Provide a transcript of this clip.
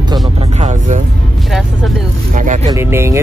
Voltando pra casa. Graças a Deus. A gata ali nem.